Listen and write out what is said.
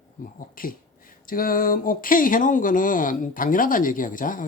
뭐, 오케이. 지금 오케이 해놓은 거는 당연하다는 얘기야, 그죠?